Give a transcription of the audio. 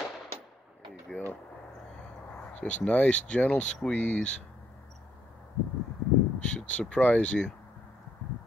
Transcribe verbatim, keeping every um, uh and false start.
There you go. Just nice, gentle squeeze. Should surprise you.